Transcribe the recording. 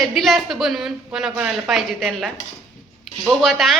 दिलं असतं बनवून कोणाकोणाला पाहिजे त्यांना. बघू आता.